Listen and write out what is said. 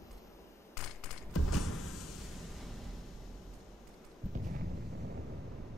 (no speech)